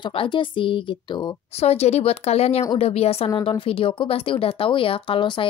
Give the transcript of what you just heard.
Cocok aja sih gitu. So, jadi buat kalian yang udah biasa nonton videoku pasti udah tahu ya kalau saya